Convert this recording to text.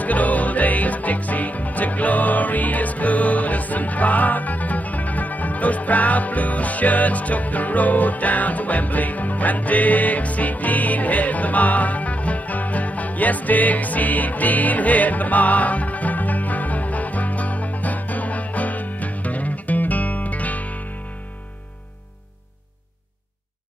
Good old days, Dixie, to glorious Goodison Park. Those proud blue shirts took the road down to Wembley, and Dixie Dean hit the mark. Yes, Dixie Dean hit the mark.